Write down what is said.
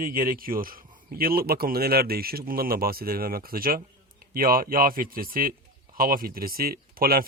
Gerekiyor. Yıllık bakımda neler değişir? Bundan da bahsedelim hemen kısaca. Yağ, yağ filtresi, hava filtresi, polen.